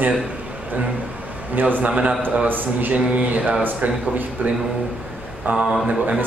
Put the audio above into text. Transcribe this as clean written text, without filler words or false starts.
Ten měl znamenat snížení skleníkových plynů nebo emisí.